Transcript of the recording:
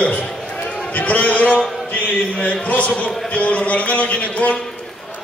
Την πρόεδρο, την εκπρόσωπο των οργανωμένων γυναικών.